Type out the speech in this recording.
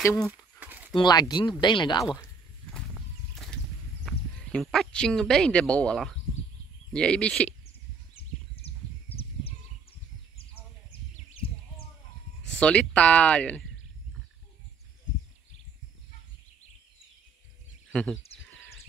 Tem um laguinho bem legal, ó. E um patinho bem de boa lá. E aí, bichinho? Solitário, né?